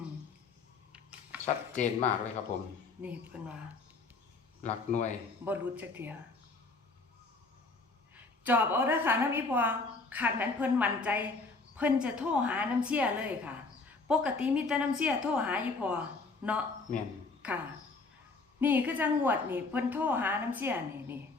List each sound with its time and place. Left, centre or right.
1.7 s a man's voice: centre
3.0 s a woman's voice: centre
4.6 s a man's voice: centre
5.5 s a woman's voice: centre
8.1 s a woman's voice: centre
18.6 s a woman's voice: centre